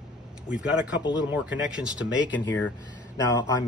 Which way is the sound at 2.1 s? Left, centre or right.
Left.